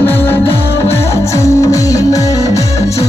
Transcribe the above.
लगावे चुन्नी में।